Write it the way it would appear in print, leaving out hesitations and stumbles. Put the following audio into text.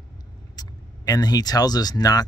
And he tells us not